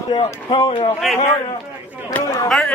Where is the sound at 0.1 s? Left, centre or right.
Left.